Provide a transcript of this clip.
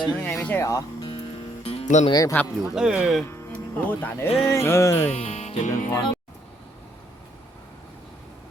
นั่นไงไม่ใช่เหรอ นั่นไงพับอยู่ เออโอ้ตาเอ้ย เอ้ยเจริญพร